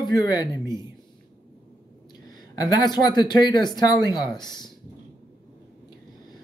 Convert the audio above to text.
Your enemy. And that's what the Torah is telling us.